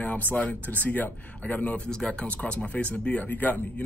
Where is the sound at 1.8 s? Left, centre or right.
Centre.